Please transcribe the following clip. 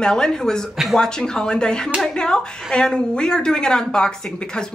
Ellen, who is watching Hollandine right now, and we are doing an unboxing because